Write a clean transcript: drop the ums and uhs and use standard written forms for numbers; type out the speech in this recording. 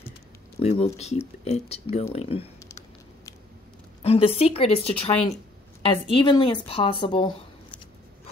We will keep it going. The secret is to try and as evenly as possible.